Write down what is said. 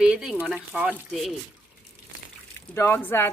Bathing on a hot day. Dogs are